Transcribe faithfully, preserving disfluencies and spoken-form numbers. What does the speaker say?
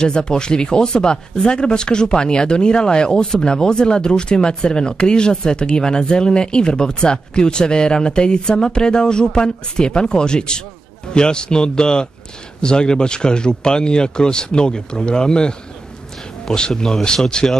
Zapošljivih osoba, Zagrebačka županija donirala je osobna vozila društvima Crvenog križa, Svetog Ivana Zeline i Vrbovca. Ključeve je ravnateljicama predao župan Stjepan Kožić. Jasno da Zagrebačka županija kroz mnoge programe, posebno ove socijalne,